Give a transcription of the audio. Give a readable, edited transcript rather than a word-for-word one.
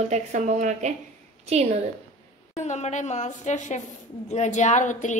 പോലത്തെ സംഭവങ്ങളൊക്കെ ചെയ്യുന്നത്. നമ്മുടെ മാസ്റ്റർ ഷെഫ് ജാർവത്തിൽ.